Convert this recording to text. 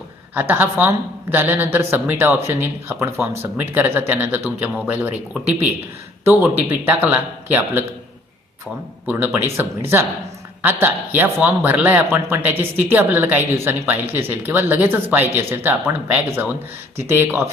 आता हा फॉर्म झाल्यानंतर सबमिट हा ऑप्शन येईल. आपण फॉर्म सबमिट करायचा. त्यानंतर तुमच्या मोबाईलवर एक OTP येईल. तो OTP टाकला की आपलं फॉर्म पूर्णपणे सबमिट झाला. आता या फॉर्म भरला आहे आपण, पण त्याची स्थिती आपल्याला काही दिवसांनी पाहायची असेल किंवा लगेचच पाहायची असेल, तर आपण बॅक जाऊन तिथे एक ऑप्शन.